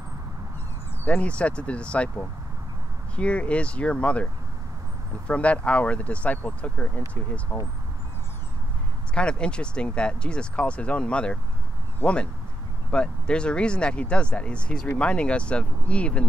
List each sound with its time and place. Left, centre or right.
1.0 s speech: centre
5.3 s speech: centre
9.1 s speech: centre